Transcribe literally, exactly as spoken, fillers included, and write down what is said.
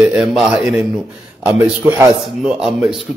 Ee ma aha inaynu ama isku xaasidno ama isku.